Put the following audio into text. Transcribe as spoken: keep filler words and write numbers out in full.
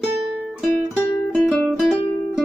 (no speech)